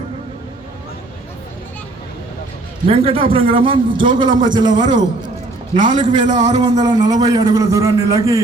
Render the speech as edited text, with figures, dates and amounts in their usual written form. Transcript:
వెంకటాపురం గ్రామం, జోగులాంబ జిల్లా వారు 4640 అడుగుల దూరాన్ని లాగి.